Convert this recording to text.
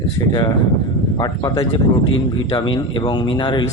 সেটা পাট পাতায় যে প্রোটিন, ভিটামিন এবং মিনারেলস।